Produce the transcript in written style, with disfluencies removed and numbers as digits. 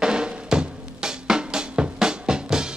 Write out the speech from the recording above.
(no speech)